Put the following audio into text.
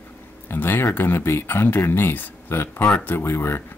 And they are going to be underneath that part that we were